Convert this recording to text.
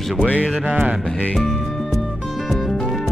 The way that I behave.